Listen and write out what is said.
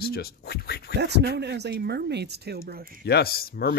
Just that's known as a mermaid's tail brush. Yes, mermaid.